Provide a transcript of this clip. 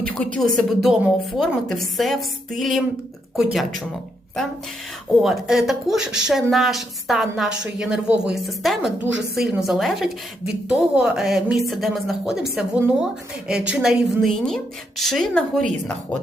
Хотілося б вдома оформити все в стилі котячому. Так? От. Також ще наш стан нашої нервової системи дуже сильно залежить від того місця, де ми знаходимося, воно чи на рівнині, чи на горі знаходиться.